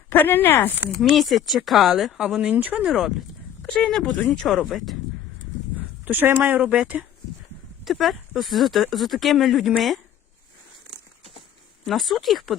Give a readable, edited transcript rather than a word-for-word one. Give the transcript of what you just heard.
Перенесли, місяць чекали, а вони нічого не роблять. Каже, я не буду нічого робити. То що я маю робити тепер з такими людьми? На суд їх подати.